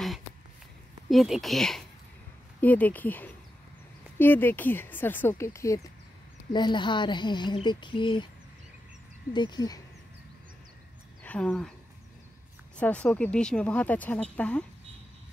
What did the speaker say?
ये देखिए, ये देखिए, ये देखिए, सरसों के खेत लहलहा रहे हैं। देखिए देखिए, हाँ, सरसों के बीच में बहुत अच्छा लगता है।